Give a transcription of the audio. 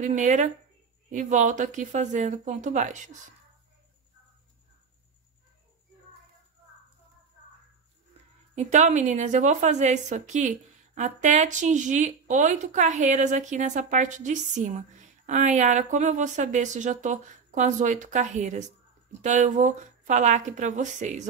Primeira e volto aqui fazendo ponto baixos. Então, meninas, eu vou fazer isso aqui até atingir 8 carreiras aqui nessa parte de cima. Ai, Yara, como eu vou saber se eu já tô com as 8 carreiras? Então, eu vou falar aqui pra vocês.